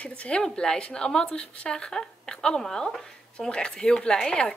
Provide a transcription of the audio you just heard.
Ik zie dat ze helemaal blij zijn allemaal toen ze me zagen. Echt allemaal. Sommigen echt heel blij. Ja,